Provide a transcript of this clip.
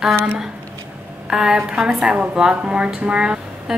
I promise I will vlog more tomorrow.